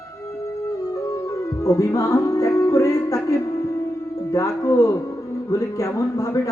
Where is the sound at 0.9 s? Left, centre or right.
Left.